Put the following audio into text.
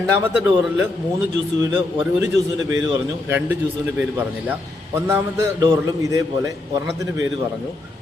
രണ്ടാമത്തെ ഡോറിൽ 3 ജ്യൂസുവിൽ ഒരു ജ്യൂസിന്റെ പേര് പറഞ്ഞു, 2 ജ്യൂസിന്റെ പേര് പറഞ്ഞില്ല. ഒന്നാമത്തെ ഡോറിലും ഇതേപോലെ ഒരെണ്ണത്തിന്റെ പേര് പറഞ്ഞു.